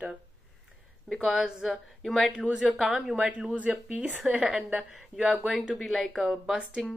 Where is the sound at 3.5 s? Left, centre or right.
Right.